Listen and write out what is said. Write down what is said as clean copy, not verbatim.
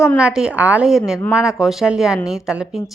నాటి ఆలయ నిర్మాణ కౌశల్యాన్ని తలపించే.